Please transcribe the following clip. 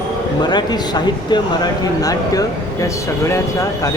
मराठी साहित्य, मराठी नाट्य या सगळ्याचा कार्य.